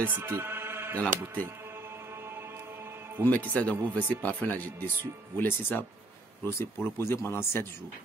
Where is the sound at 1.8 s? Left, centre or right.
Right.